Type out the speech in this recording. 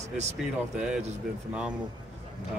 His speed off the edge has been phenomenal.